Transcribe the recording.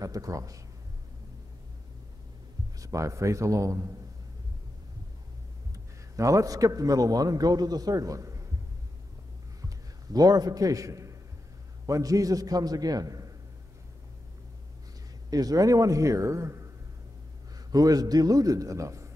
At the cross. It's by faith alone. Now let's skip the middle one and go to the third one. Glorification. When Jesus comes again. Is there anyone here who is deluded enough?